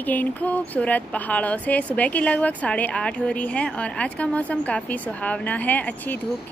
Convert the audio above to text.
के इन खूबसूरत पहाड़ों से। सुबह की लगभग 8:30 हो रही है और आज का मौसम काफ़ी सुहावना है, अच्छी धूप।